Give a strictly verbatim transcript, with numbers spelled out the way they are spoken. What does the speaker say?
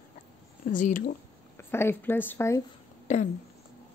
zero, five plus five ten.